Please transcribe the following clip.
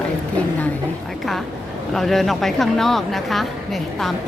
ไปที่ไหนนะคะ เราเดินออกไปข้างนอกนะคะนี่ตาม